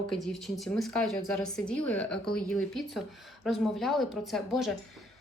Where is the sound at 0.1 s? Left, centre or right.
Centre.